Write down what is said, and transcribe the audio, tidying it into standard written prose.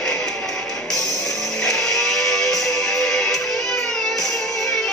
(no speech)